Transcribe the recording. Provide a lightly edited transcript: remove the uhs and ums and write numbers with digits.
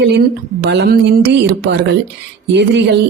பலம் இன்றி இருப்பார்கள். எதிரிகள்.